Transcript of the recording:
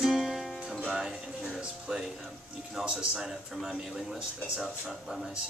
Come by and hear us play. You can also sign up for my mailing list. That's out front by my seat.